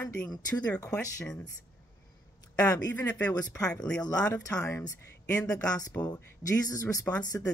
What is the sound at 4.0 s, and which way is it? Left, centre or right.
Speech, left.